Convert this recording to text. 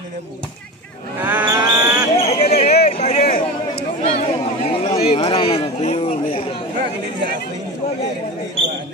အာ ဟေးဟေးပိုင်တယ် 9000တော့ပေးလို့မရ။